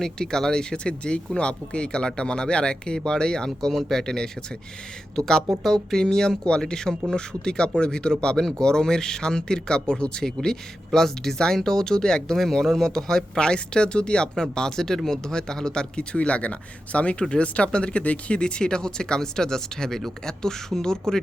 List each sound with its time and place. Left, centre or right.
0.0 s speech: centre
16.1 s speech: left; by 21.2 s centre